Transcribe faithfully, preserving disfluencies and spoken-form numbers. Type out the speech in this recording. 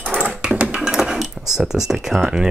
I'll set this to continuity.